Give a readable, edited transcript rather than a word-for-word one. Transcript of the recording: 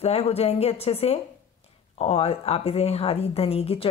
Fry हो जाएंगे अच्छे से। और आप इसे हरी धनिया की।